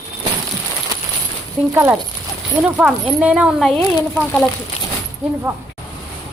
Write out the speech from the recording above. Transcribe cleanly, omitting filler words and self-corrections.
Pink colour uniform ఎన్నైనా ఉన్నాయి. Uniform collection, uniform.